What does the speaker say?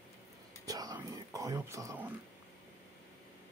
자성이 거의 없어서 온.